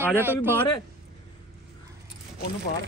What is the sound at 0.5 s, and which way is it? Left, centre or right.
Speech, centre.